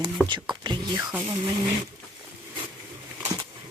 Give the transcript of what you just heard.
Приїхало мені.